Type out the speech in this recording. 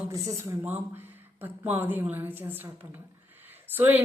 This is my mom Padmavathi. இவங்களை நினச்சி start பண்ணுறேன். ஸோ.